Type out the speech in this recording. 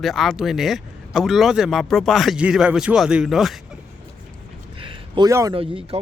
တယ်အားသွင်းတယ်အခုလောလောဆယ်မှာ proper ရေတွေပါမချိုးရသေးဘူးနော်ဟိုရောက်ရင်တော့ရေကောင်း။